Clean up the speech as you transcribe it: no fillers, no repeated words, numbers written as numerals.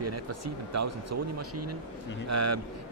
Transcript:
Etwa 7000 Sony-Maschinen.